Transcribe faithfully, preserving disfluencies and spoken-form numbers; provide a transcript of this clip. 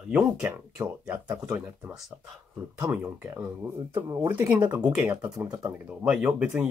よんけん今日やったことになってました。うん、多分よんけん。うん、多分俺的になんかごけんやったつもりだったんだけど、まあよ、別に。